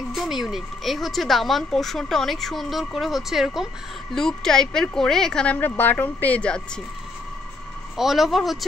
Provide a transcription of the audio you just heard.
একদম ইউনিক। এই হচ্ছে দামান পোর্শনটা, অনেক সুন্দর করে হচ্ছে এরকম লুপ টাইপের করে এখানে আমরা বাটন পেয়ে যাচ্ছি। অল ওভার হচ্ছে।